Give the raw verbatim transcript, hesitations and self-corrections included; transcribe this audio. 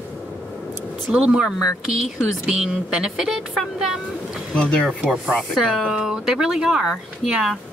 It's a little more murky who's being benefited from them. Well, they're a for-profit company. So they really are. Yeah.